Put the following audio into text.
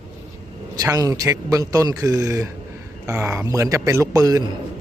ช่างเช็คเบื้องต้นคือ เหมือนจะเป็นลูกปืน